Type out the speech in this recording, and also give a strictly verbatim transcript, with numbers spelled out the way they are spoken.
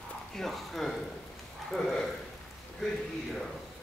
Heel. Good. Good. Good heel.